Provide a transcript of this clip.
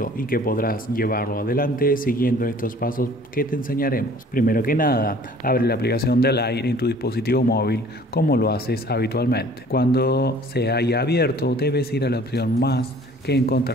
Y que podrás llevarlo adelante siguiendo estos pasos que te enseñaremos. Primero que nada, abre la aplicación de Line en tu dispositivo móvil como lo haces habitualmente. Cuando se haya abierto, debes ir a la opción más que encontrarás.